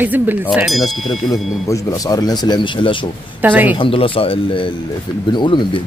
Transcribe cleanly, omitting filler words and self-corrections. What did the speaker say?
عايزين بالسعر. في ناس كتير بتقول ما بنبيعوش بالأسعار، الناس اللي مش لها شغل. تمام. الحمد لله اللي بنقوله بنبيع.